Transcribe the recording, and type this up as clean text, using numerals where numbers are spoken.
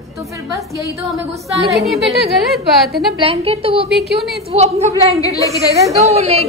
तो फिर बस यही तो हमें गुस्सा आ रहा है। लेकिन ये बेटा गलत बात है ना, ब्लैंकेट तो वो भी क्यों नहीं, वो अपना ब्लैंकेट लेके जाएगा तो वो ले।